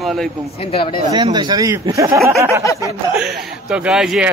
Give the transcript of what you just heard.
वालेकुम। सिंध शरीफ। तो गाइस ये।